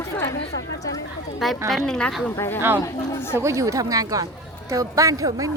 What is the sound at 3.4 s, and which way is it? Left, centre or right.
Speech, right.